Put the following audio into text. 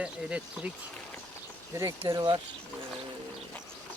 Elektrik direkleri var.